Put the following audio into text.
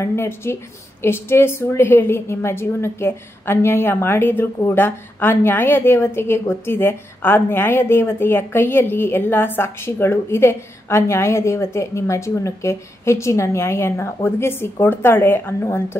ಮಣ್ಣೆರ್ಚಿ ಎಷ್ಟೇ ಸುಳ್ಳು ಹೇಳಿ ನಿಮ್ಮ ಜೀವನಕ್ಕೆ ಅನ್ಯಾಯ ಮಾಡಿದರೂ ಕೂಡ ಆ ನ್ಯಾಯ ದೇವತೆಗೆ ಗೊತ್ತಿದೆ. ಆ ನ್ಯಾಯ ದೇವತೆಯ ಕೈಯಲ್ಲಿ ಎಲ್ಲ ಸಾಕ್ಷಿಗಳು ಇದೆ. ಆ ನ್ಯಾಯ ದೇವತೆ ನಿಮ್ಮ ಜೀವನಕ್ಕೆ ಹೆಚ್ಚಿನ ನ್ಯಾಯನ ಒದಗಿಸಿ ಕೊಡ್ತಾಳೆ ಅನ್ನುವಂಥದ್ದು.